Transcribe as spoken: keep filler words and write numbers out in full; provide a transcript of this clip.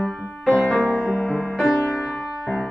(no speech)